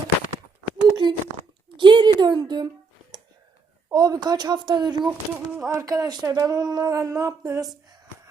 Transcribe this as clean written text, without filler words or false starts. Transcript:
Bugün geri döndüm. Abi kaç haftadır yoktum arkadaşlar. Ben onlarla ne yaptınız?